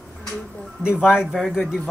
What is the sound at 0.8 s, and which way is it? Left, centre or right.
Speech, centre.